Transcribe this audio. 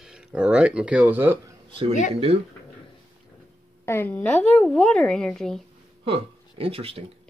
All right, Michaela's up. See what he can do. Another water energy. Huh. Interesting.